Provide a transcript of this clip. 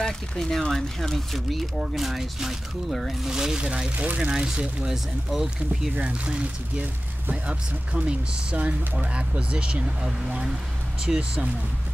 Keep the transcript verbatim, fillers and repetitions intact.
Practically now I'm having to reorganize my cooler, and the way that I organized it was an old computer I'm planning to give my upcoming son or acquisition of one to someone.